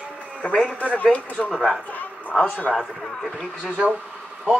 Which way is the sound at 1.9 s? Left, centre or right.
Left.